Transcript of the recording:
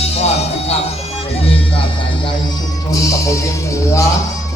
ฟ้อนนะครับ วันนี้ก็สายใยชุมชนตำบลเวียงเหนือ